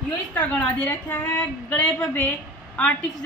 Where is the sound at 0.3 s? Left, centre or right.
Left.